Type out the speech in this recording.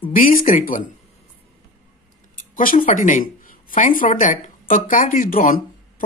B is correct one. Question 49. Find probability that a card is drawn.